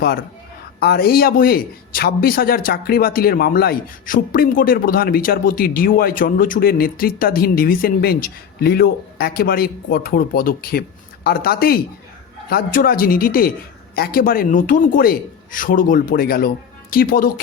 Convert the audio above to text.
আর এই আবহে 26,000 চাকরি বাতিলের মামলায় সুপ্রিম কোর্টের প্রধান বিচারপতি ডিওয়াই চন্দ্রচূড়ের নেতৃত্বাধীন ডিভিশন বেঞ্চ নিল একেবারে কঠোর পদক্ষেপ। আর তাতেই রাজ্য রাজনীতিতে একেবারে নতুন করে শোরগোল পড়ে গেল। কি পদক্ষেপ?